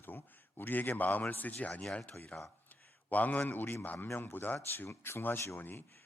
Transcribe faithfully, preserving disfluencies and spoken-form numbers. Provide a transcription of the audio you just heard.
우리에게 마음을 쓰지 아니할 터이라. 왕은 우리 만 명보다 중하시오니.